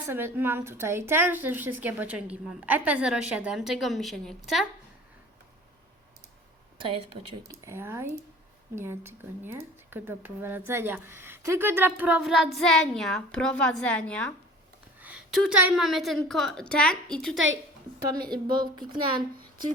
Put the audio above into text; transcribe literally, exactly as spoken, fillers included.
Sobie mam tutaj ten, te wszystkie pociągi mam. E P zero siedem, tego mi się nie chce. To jest pociąg A I. Nie, tego nie, tylko do prowadzenia. Tylko dla prowadzenia, prowadzenia. Tutaj mamy ten, ten i tutaj, bo kliknąłem.